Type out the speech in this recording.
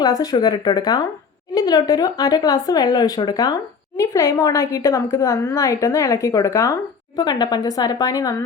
Glass sugar ഇട്ട് കൊടുക്കാം. ഇനി ഇതിലോട്ടൊരു അര ഗ്ലാസ് വെള്ളം ഒഴിച്ചു കൊടുക്കാം. ഇനി ഫ്ലെയിം ഓൺ ആക്കിയിട്ട് നമുക്കിത് നന്നായിട്ടൊന്ന് ഇളക്കി കൊടുക്കാം. ഇപ്പോൾ കണ്ട പഞ്ചസാര പാനി.